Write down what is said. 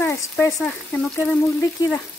Espesa, que no quede muy líquida.